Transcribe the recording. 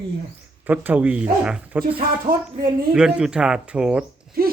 ทศทวีเหรอคะทศ จุฑาทศเรือนนี้ เรือนจุฑาทศ พี่